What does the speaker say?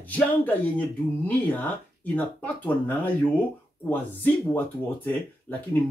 Janga yenye dunia inapatwa nayo kuwazibu watu wote, lakini.